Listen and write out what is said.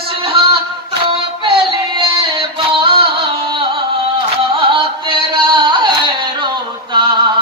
हाथों पे लिए बाप तेरा है रोता।